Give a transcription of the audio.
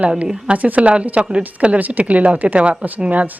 लावली, अशीच लावली, चॉकलेटी कलरची टिकली लावते तेव्हापासून मी आज.